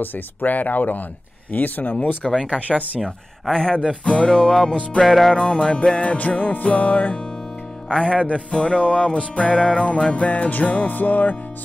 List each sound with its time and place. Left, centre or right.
0.0 s speech: left
3.0 s speech: centre
4.0 s music: left
4.3 s music: centre
5.3 s music: centre
7.9 s music: centre